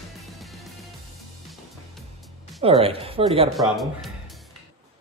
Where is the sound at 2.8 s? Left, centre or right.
Centre.